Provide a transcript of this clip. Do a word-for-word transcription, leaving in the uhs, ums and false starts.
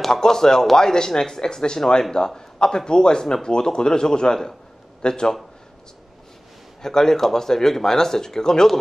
바꿨어요. Y 대신 X, X 대신 Y입니다. 앞에 부호가 있으면 부호도 그대로 적어줘야 돼요. 됐죠? 헷갈릴까봐 쌤 여기 마이너스 해줄게요. 그럼 여기도.